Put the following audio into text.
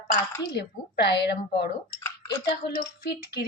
পাতি লেবু, প্রায় এরম বড়। এটা হলো ফিটকিরি।